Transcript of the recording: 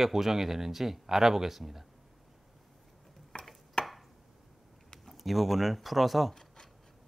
고정이 되는지 알아보겠습니다. 이 부분을 풀어서.